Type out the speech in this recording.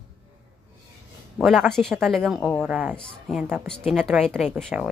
Wala kasi siya talagang oras. Ayan, tapos tinatry-try ko siya.